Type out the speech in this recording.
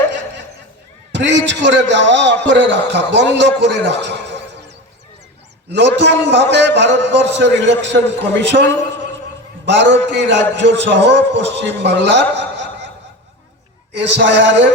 Fridge করে দেওয়া, করে রাখা, বন্ধ করে রাখা। নতুনভাবে ভারতবর্ষের ইলেকশন কমিশন 12টি রাজ্য সহ পশ্চিম বাংলার এসআইআর এর।